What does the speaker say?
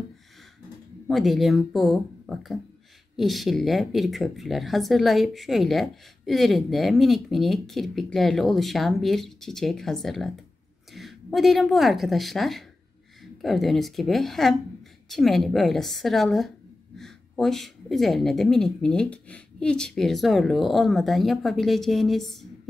Modelim bu. Bakın yeşille bir köprüler hazırlayıp şöyle üzerinde minik minik kirpiklerle oluşan bir çiçek hazırladım. Modelim bu arkadaşlar. Gördüğünüz gibi hem çimeni böyle sıralı, hoş, üzerine de minik minik hiçbir zorluğu olmadan yapabileceğiniz.